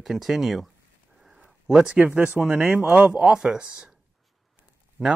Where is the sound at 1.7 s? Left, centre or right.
Centre.